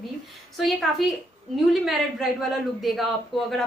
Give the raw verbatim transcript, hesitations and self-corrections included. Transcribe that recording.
सो ये काफ़ी newly married bride वाला लुक देगा आपको अगर आप।